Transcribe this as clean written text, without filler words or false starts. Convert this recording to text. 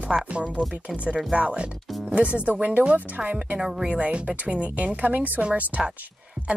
platform will be considered valid. This is the window of time in a relay between the incoming swimmer's touch and